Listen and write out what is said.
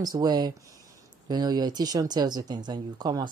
Where, you know, your intuition tells you things and you come out.